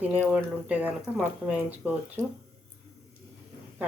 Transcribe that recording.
తినేవాళ్ళు ఉంటే కనుక మొత్తం వేయించుకోవచ్చు.